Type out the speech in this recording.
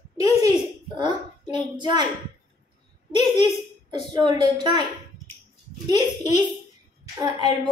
This is a neck joint. This is a shoulder joint. This is a elbow.